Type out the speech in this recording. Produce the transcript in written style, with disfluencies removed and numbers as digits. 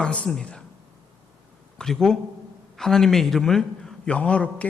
않습니다. 그리고 하나님의 이름을 영화롭게.